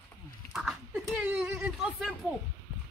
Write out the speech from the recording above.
It's so simple.